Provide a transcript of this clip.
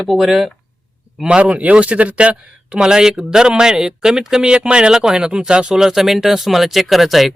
वगैरे मारून व्यवस्थितरित्या तुम्हाला एक दर महिने कमीत कमी एक महिन्याला का होईना तुमचा सोलरचा मेंटेनन्स तुम्हाला चेक करायचा आहे.